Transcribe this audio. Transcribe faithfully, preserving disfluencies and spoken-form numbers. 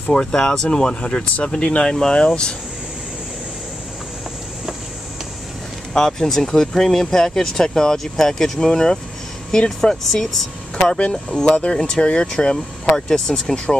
four thousand one hundred seventy-nine miles. Options include premium package, technology package, moonroof, heated front seats, carbon leather interior trim, park distance control.